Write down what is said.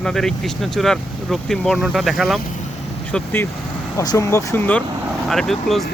আপনাদের এই কৃষ্ণচূড়ার রক্তিম বর্ণটা দেখালাম, সত্যি অসম্ভব সুন্দর। আর একটু ক্লোজ।